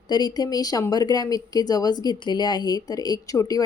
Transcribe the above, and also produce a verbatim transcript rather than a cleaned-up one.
तर इथे मी शंभर ग्रॅम इतके जवस घेतलेले आहे. तर एक छोटी.